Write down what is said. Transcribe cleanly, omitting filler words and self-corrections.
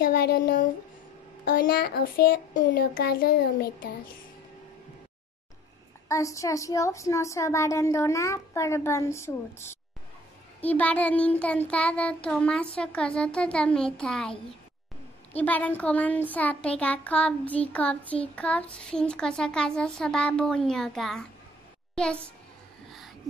Que varen anar a fer una casa de metall. Els tres llops no se varen donar per vençuts i varen intentar de tomar la caseta de metall. I varen començar a pegar cops i cops i cops fins que la casa se va bonyegar. I els